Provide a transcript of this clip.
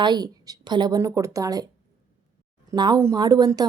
ತಾಯಿ ಫಲವನ್ನು ಕೊಡ್ತಾಳೆ. ನಾವು ಮಾಡುವಂಥ.